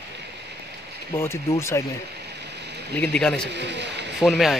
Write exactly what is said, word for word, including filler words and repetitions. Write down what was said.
बहुत ही दूर साइड में, लेकिन दिखा नहीं सकते, फ़ोन में आए।